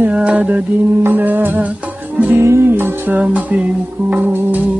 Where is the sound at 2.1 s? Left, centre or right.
Right.